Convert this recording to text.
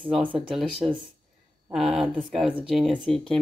This is also delicious. This guy was a genius. He came